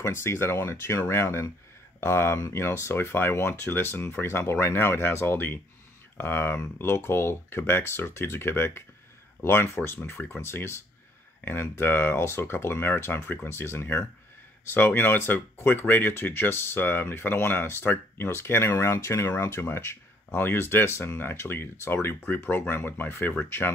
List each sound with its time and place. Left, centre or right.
0.0 s speech: left